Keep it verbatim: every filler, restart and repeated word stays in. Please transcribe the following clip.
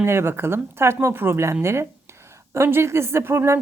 Bakalım. Tartma problemleri. Öncelikle size problem